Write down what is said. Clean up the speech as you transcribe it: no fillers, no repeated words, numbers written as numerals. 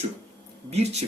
Şu. Bir çift.